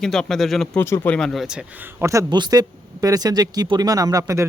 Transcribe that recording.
কিন্তু আপনাদের জন্য প্রচুর পরিমাণ রয়েছে। অর্থাৎ বুঝতে পেরেছেন যে কি পরিমাণ আমরা আপনাদের।